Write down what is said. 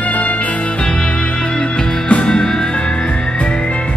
(no speech)